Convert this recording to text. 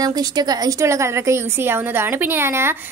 നമുക്ക് ഇഷ്ടമുള്ള കളറൊക്കെ യൂസ് ചെയ്യാവുന്നതാണ്. പിന്നെ ഞാൻ ആ